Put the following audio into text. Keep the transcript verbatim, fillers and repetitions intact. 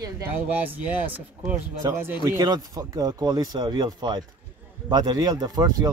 That was, yes, of course. What was the So we idea? Cannot f- uh, call this a real fight, but the real, the first real.